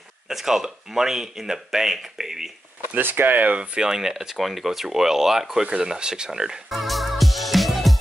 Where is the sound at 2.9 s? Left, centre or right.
Right.